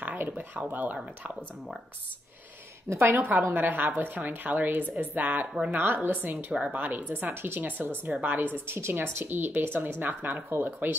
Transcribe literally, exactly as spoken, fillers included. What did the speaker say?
Tied with how well our metabolism works. And the final problem that I have with counting calories is that we're not listening to our bodies. It's not teaching us to listen to our bodies. It's teaching us to eat based on these mathematical equations.